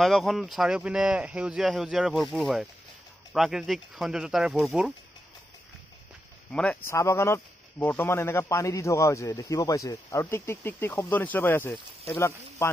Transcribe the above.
বঙাইগাঁওখন চাৰিওপিনে সেউজীয়া সেউজীয়াৰে ভৰপূৰ হয়, প্ৰাকৃতিক সৌন্দৰ্যতাৰে ভৰপূৰ। মানে চাহ বাগানত বৰ্তমান এনেকা পানী দি থকা হৈছে, দেখিব পাইছে। আৰু টিক টিক টিক টিক শব্দ নিশ্চয় পাই আছে, সেইবিলাক পানী।